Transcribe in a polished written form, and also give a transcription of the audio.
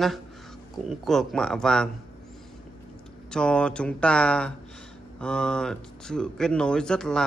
Cũng cược mạ vàng cho chúng ta sự kết nối rất là.